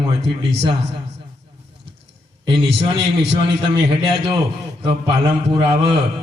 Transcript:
અહીંથી ડીસા, એ નિશાની નિશાની તમે હેડ્યા જો તો પાલનપુર આવે.